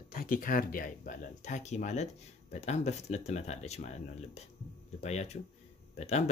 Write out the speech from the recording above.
Tachycardia ይባላል። Tachy ማለት በጣም በፍጥነት ትመታለች ማለት ነው። ልብ አያችሁ፣ በጣም።